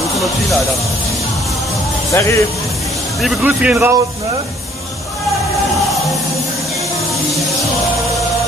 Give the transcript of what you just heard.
Gute Maschine, Alter. Larry, liebe Grüße gehen raus, ne?